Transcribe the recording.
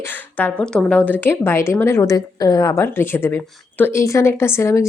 তারপর তোমরা ওদেরকে বাইরে মানে রোদে আবার রেখে দেবে। তো এইখানে একটা সেরামিক।